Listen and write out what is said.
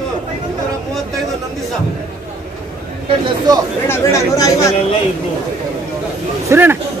235 ನಂದಿಸ. ಬೇಡ ಬೇಡ, 150. ಸುರೇಣ.